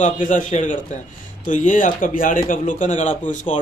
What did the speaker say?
आपके साथ शेयर करते हैं। तो ये आपका बिहार एक अवलोकन, अगर आपको इसको।